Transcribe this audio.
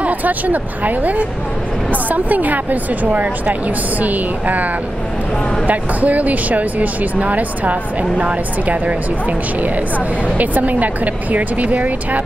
We'll touch on the pilot. Something happens to George that you see that clearly shows you she's not as tough and not as together as you think she is. It's something that could appear to be very taboo.